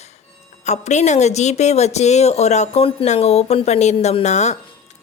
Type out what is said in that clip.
அப்படியே நாங்கள் ஜிபே வச்சு ஒரு அக்கௌண்ட் நாங்கள் ஓப்பன் பண்ணியிருந்தோம்னா.